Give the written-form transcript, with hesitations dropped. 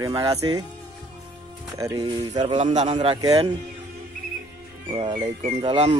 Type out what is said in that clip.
Terima kasih dari Sarpelem Tanon Sragen. Waalaikumsalam.